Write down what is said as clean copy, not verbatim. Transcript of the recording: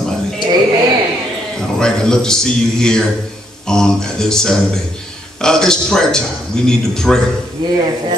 Somebody. Amen. All right, I look to see you here on this Saturday. It's prayer time. We need to pray. Yes.